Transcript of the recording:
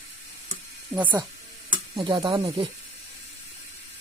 Nasa, nike ataghi nike.